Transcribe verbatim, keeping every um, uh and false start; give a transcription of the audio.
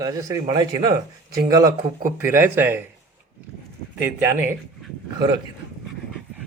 राजश्री म्हणायची ना, झिंगाला खूप खूप फिरायचं आहे, ते त्याने खरं केलं.